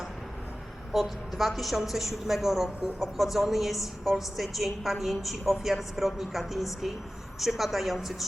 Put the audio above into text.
Od 2007 roku obchodzony jest w Polsce Dzień Pamięci Ofiar Zbrodni Katyńskiej, przypadający